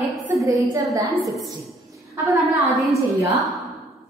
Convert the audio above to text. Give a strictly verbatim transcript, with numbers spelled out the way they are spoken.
X greater than sixty. അപ്പൊ നമ്മൾ ആദ്യം ചെയ്യുക.